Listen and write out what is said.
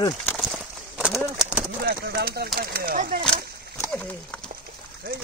একটা ডাল টাল।